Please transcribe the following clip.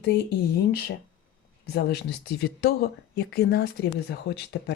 Те і інше, в залежності від того, який настрій ви захочете.